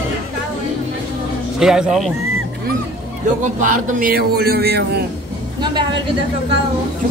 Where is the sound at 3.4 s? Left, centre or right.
Right.